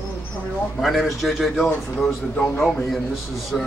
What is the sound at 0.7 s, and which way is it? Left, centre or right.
Speech, centre.